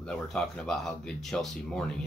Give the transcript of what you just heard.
That we're talking about how good Chelsea Morning